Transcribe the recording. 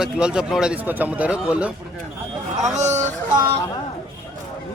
కిలోల చొప్పున కూడా తీసుకొచ్చి అమ్ముతారు కోళ్ళు.